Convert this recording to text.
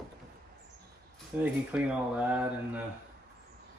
So they can clean all that and.